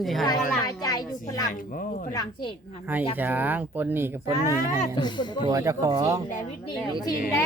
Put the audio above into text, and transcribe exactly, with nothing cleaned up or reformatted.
สิให้ สบายใจอยู่ฝรั่งอยู่ฝรั่งเศส ให้ช้างปนนี่กับปนนี่ให้ผัวเจ้าของ และวิธีวิธีแล้ว